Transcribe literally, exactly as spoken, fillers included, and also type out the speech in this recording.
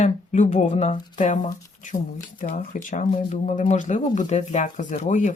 Любовна тема чомусь, да? Хоча ми думали, можливо, буде для козерогів.